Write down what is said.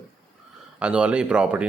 అందువల్ల ఈ ప్రాపర్టీ.